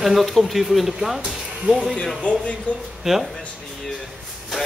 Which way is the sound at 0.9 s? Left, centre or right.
Centre.